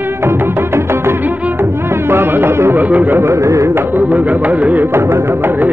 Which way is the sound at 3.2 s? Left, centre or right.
Right.